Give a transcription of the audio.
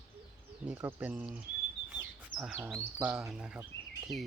นี่ก็เป็น อาหารปลานะครับที่